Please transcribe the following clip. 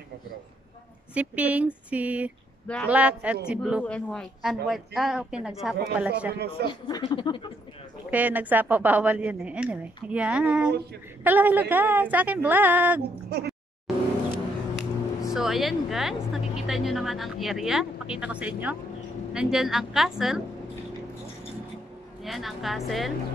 Si pink, si black, at si blue. And white. And white. Ah, okay. Nagsapo pala siya. Kaya nagsapo, bawal yun eh. Anyway, yan. Hello, hello guys! Sa aking vlog! So, ayan guys. Nakikita nyo naman ang area. Pakita ko sa inyo. Nandyan ang castle. Ayan ang castle.